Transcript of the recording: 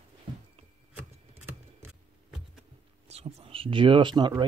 Something's just not right.